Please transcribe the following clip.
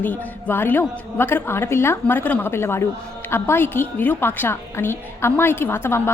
వారిలో ఒకరు ఆడపిల్ల, మరొకరు మగపిల్లవాడు. అబ్బాయికి విరూపాక్ష అని, అమ్మాయికి వాసవాంబ.